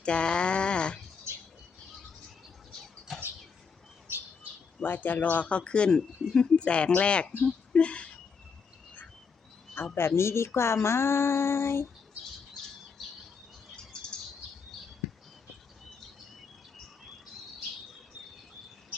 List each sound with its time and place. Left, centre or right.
0.0 s a sound: left
2.7 s rodents: centre
4.8 s speech: left
9.7 s speech: left
13.7 s bird flight: centre